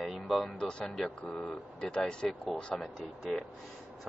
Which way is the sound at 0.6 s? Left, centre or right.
Centre.